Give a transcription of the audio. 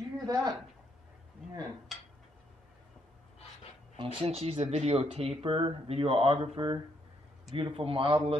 You hear that? Yeah. And since she's a videotaper, videographer, beautiful model